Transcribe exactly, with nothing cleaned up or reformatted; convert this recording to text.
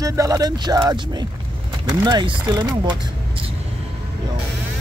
Dollar then charge me. The nice still, you know, but yo.